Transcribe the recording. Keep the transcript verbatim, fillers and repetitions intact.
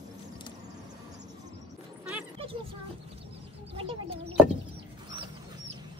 कुछ नहीं, बड़े बड़े हो गए।